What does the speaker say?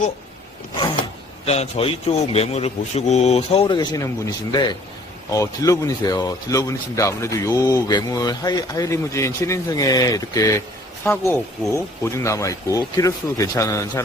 일단 저희 쪽 매물을 보시고 서울에 계시는 분이신데 딜러분이세요. 딜러분이신데 아무래도 요 매물 하이리무진 7인승에 이렇게 사고 없고 보증 남아있고 키로수 괜찮은.